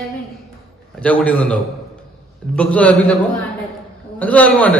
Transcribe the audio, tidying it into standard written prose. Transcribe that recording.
അച്ഛാ കൂട്ടി നിന്നുണ്ടാവും. ഇപ്പൊ സോയാബീൻ അപ്പൊ? അത് സോയാബീൻ വേണ്ടേ?